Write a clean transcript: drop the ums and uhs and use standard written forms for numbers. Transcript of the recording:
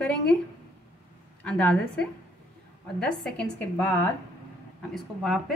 करेंगे अंदाजे से और 10 सेकंड्स के बाद हम इसको वापस।